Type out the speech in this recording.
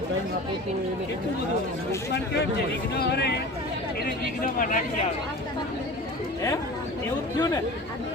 Time આપો તો એ લોકો. કેટલું બધું દુશ્મન કેવું છે, વિઘ્ન હરે એને જ વિઘ્નમાં નાખી આવે. હે, એવું જ થયું ને?